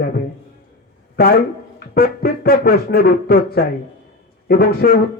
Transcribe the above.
যাবে। তাই প্রত্যেকটা প্রশ্নের উত্তর চাই এবং সেই উত্তর।